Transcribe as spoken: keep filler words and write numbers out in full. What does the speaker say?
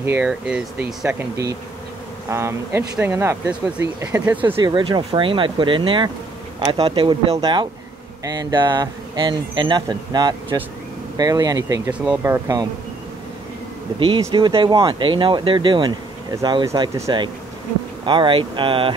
Here is the second deep. Um, interesting enough, this was the this was the original frame I put in there. I thought they would build out, and uh, and and nothing. Not just barely anything. Just a little burr comb. The bees do what they want. They know what they're doing, as I always like to say. All right. Uh,